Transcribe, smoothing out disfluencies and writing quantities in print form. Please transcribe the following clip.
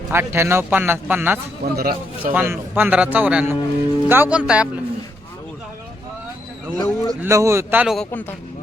98 50 50 15. 15 94. गाव कोणतं आहे आपलं? लहू. तालुका कोणता?